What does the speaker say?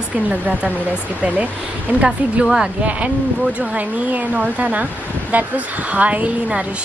Skin लग रहा था मेरा इसके पहले, एंड काफ़ी ग्लो आ गया। एंड वो जो honey and all था ना, that was highly nourishing.